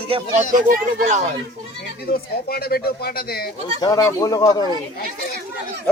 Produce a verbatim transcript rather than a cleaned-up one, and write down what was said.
পদ্ম গোখরো বলা হয়। বললো কথা।